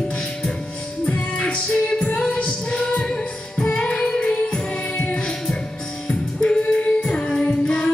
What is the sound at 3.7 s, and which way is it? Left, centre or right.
Child singing, left.